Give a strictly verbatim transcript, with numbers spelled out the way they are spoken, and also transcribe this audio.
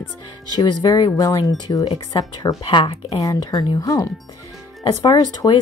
She was very willing to accept her pack and her new home. As far as toys